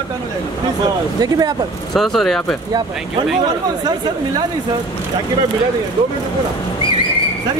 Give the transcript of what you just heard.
जैकी भाई यहाँ पर। सर सर यहाँ पे। यहाँ पर। सर सर मिला नहीं सर। जैकी भाई मिला नहीं है, 2 मिनट रुको ना। सर।